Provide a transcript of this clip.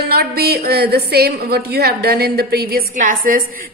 Not be the same what you have done in the previous classes.